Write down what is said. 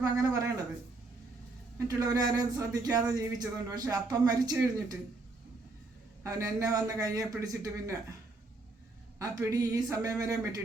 അങ്ങനെ പറയണത്. മറ്റുള്ളവരാരും ശ്രദ്ധിക്കാതെ ജീവിച്ചതുകൊണ്ട്. പക്ഷെ അപ്പം മരിച്ചു കഴിഞ്ഞിട്ട് അവൻ എന്നെ വന്ന് കയ്യെ പിടിച്ചിട്ട് പിന്നെ ആ പിടി ഈ സമയം വരെ.